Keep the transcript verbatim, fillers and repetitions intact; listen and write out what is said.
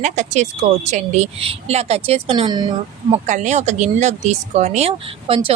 Cut చేసుకోవచ్చండి. ఇలా cut చేసుకున్న ముక్కల్ని ఒక గిన్నెలోకి తీసుకొని కొంచెం.